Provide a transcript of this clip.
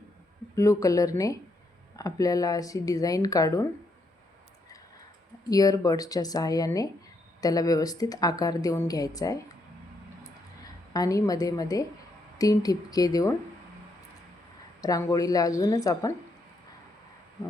Blue कलरने आपल्याला अशी design काढून इयरबड्सच्या सहाय्याने त्याला व्यवस्थित आकार देऊन घ्यायचा आहे आणि मध्ये मध्ये 3 ठिपके देऊन रांगोळीला अजूनच आपण.